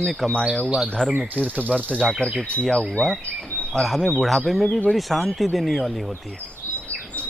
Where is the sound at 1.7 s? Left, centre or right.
Right.